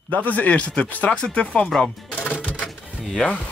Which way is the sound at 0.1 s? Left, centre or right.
Left.